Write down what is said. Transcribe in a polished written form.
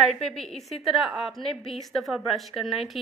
Side पे भी इसी तरह आपने 20 दफ़ा ब्रश करना है, ठीक।